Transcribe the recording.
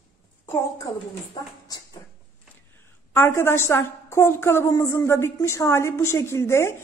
Kol kalıbımız da çıktı. Arkadaşlar kol kalıbımızın da bitmiş hali bu şekilde.